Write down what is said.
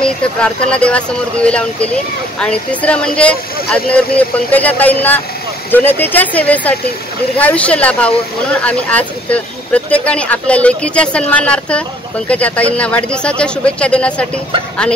इथं प्रार्थना देवासमोर दिवे लावून केली. आणि तिसरं म्हणजे आदरणीय पंकजाताईंना जनतेच्या सेवेसाठी दीर्घायुष्य लाभावं म्हणून आम्ही आज इथं प्रत्येकाने आपल्या लेकीच्या सन्मानार्थ पंकजाताईंना वाढदिवसाच्या शुभेच्छा देण्यासाठी आणि.